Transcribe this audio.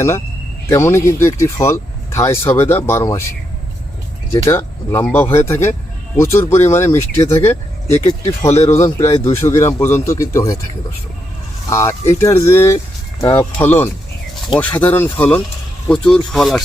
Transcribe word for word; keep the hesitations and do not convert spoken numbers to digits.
না, তেমনই কিন্তু একটি ফল থাই সবেদা বারো মাসি, যেটা লম্বা হয়ে থাকে, প্রচুর পরিমাণে মিষ্টি হয়ে থাকে। এক একটি ফলের ওজন প্রায় দুইশো গ্রাম পর্যন্ত কিন্তু হয়ে থাকে দর্শক। আর এটার যে ফলন, অসাধারণ ফলন, প্রচুর ফল আসে।